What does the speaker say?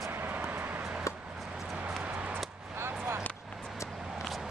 How far?